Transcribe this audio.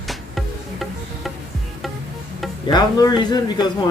You have no reason because